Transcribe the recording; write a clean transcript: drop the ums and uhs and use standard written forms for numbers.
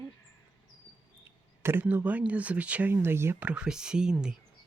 Тренування, звичайно, є професійні.